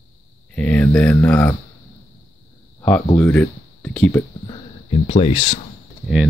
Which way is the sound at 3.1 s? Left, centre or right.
Centre.